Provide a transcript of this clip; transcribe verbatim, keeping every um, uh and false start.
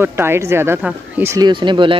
Tight ज़्यादा था, इसलिए उसने बोला।